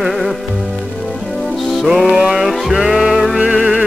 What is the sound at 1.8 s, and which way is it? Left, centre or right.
Music, centre.